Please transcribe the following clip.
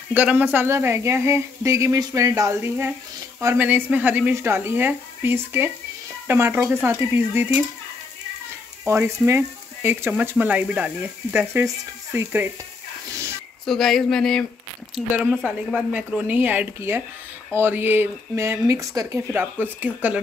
गरम मसाला रह गया है, देगी मिर्च मैंने डाल दी है और मैंने इसमें हरी मिर्च डाली है पीस के, टमाटरों के साथ ही पीस दी थी। और इसमें 1 चम्मच मलाई भी डाली है। That is secret. So guys, मैंने गरम मसाले के बाद मैक्रोनी ही ऐड किया है और ये मैं मिक्स करके फिर आपको इसके कलर।